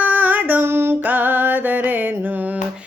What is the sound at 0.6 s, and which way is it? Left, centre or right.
Female singing, right.